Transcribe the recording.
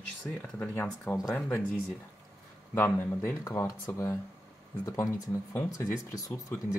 Часы от итальянского бренда Diesel. Данная модель кварцевая. Из дополнительных функций здесь присутствует.